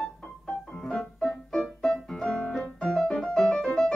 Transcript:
(no speech)